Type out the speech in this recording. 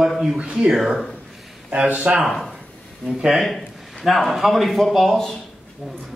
What you hear as sound. Okay? Now, how many footballs?